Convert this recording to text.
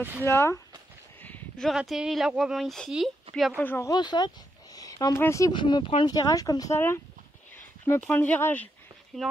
Là, je ratterris la roue avant ici, puis après je ressaute. En principe, je me prends le virage comme ça là. Je me prends le virage.